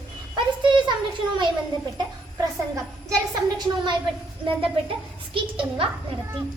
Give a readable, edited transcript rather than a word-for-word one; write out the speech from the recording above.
പരിസ്ഥിതി സംരക്ഷണവുമായി ബന്ധപ്പെട്ട് പ്രസംഗം, ജലസംരക്ഷണവുമായി ബന്ധപ്പെട്ട് സ്കിറ്റ് എന്നിവ നടത്തി.